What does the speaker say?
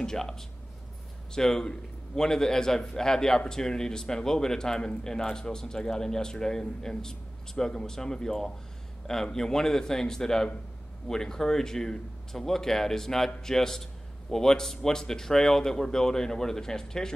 Jobs. So one of the, as I've had the opportunity to spend a little bit of time in Knoxville since I got in yesterday and spoken with some of y'all, one of the things that I would encourage you to look at is not just, well, what's the trail that we're building or what are the transportation